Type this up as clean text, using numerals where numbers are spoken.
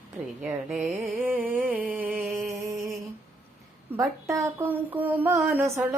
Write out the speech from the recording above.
ಪ್ರಿಯಳೇ. But ಕುಂಕುಮ ನೊಸಳು.